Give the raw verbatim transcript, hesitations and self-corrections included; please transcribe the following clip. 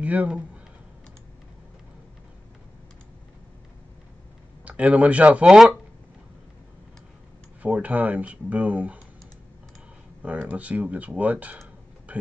Go. And the money shot four. Four times. Boom. All right, let's see who gets what.